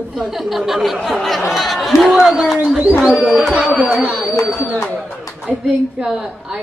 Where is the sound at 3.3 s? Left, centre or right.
Centre.